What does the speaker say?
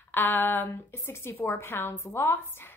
64 pounds lost.